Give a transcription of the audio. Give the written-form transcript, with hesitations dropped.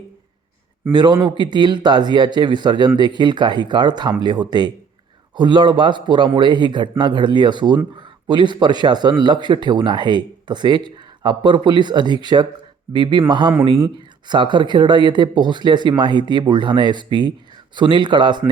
मिरवणुकीतील ताजियाचे विसर्जन देखील काही काळ थांबले होते. हुल्लडबाज पोरामुळे ही घटना घडली असून पोलीस प्रशासन लक्ष ठेवून आहे. तसेच अप्पर पोलीस अधीक्षक बीबी महामुनी साखरखेर्डा येथे पोहोचल्याची माहिती बुलढाणा SP Sunil Kadasane.